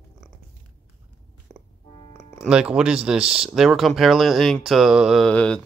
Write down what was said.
Like, what is this? They were comparing to